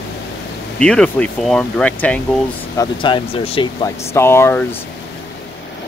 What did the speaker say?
Beautifully formed rectangles. Other times they're shaped like stars.